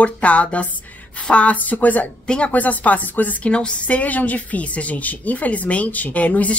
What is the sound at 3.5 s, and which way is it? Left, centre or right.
A woman's voice, left.